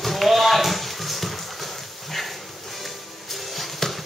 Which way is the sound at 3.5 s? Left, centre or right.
Centre.